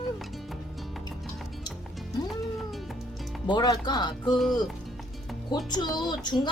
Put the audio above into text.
뭐랄까, 그 고추 중간.